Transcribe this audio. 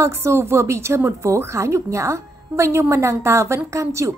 Mặc dù vừa bị chơi một vố khá nhục nhã, vậy nhưng mà nàng ta vẫn cam chịu.